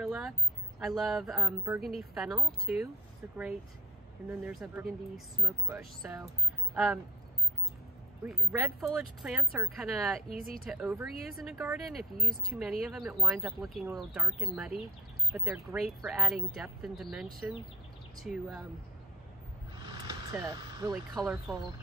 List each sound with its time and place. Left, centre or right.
0.0 s a sound: centre
0.7 s speech: centre
4.3 s speech: centre
8.2 s speech: centre
10.3 s speech: right
10.6 s speech: centre
19.8 s vehicle: centre
21.1 s speech: centre